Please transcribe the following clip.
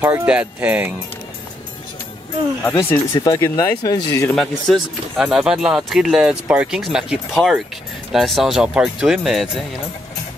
Park that thing. En plus, c'est fucking nice, man. J'ai remarqué ça en avant de l'entrée du parking, c'est marqué park. Dans le sens genre park toi, mais tu sais, you know.